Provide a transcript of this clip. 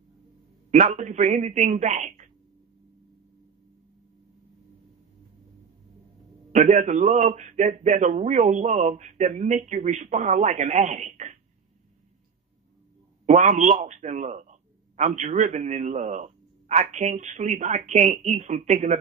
Not looking for anything back. But there's a love, there's a real love that makes you respond like an addict. Well, I'm lost in love. I'm driven in love. I can't sleep. I can't eat from thinking about.